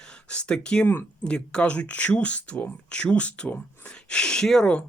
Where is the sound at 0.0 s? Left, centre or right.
Centre.